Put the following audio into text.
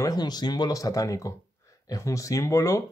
No es un símbolo satánico, es un símbolo.